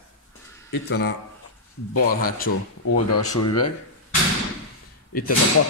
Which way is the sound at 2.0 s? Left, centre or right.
Left.